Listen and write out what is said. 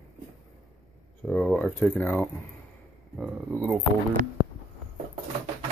So I've taken out the little folder.